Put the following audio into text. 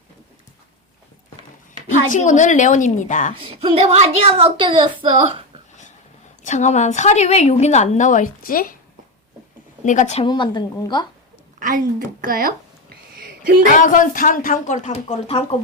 이 친구는 레온입니다. 근데 바지가 벗겨졌어. 잠깐만, 살이 왜 여기는 안 나와 있지? 내가 잘못 만든 건가? 안 될까요? 근데 아, 그건 다음 거로, 다음 거로, 다음 거.